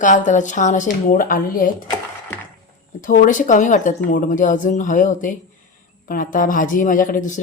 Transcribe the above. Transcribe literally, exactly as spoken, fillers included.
काल त्याला छान असे मोड आलेले आहेत. थोडेसे कमी वाटतात मोड, म्हणजे अजून हवे होते, पण आता भाजी माझ्याकडे दुसरी.